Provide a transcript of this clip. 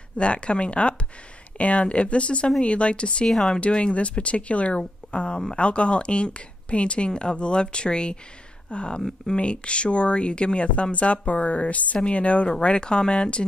That coming up. And if this is something you'd like to see how I'm doing this particular alcohol ink painting of the love tree, make sure you give me a thumbs up or send me a note or write a comment.